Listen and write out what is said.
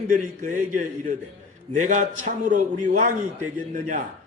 들이 그에게 이르되 내가 참으로 우리 왕이 되겠느냐?